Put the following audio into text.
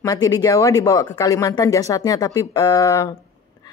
Mati di Jawa, dibawa ke Kalimantan jasadnya, tapi.